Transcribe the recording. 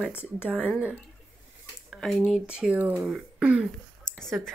It's done. I need to subtract.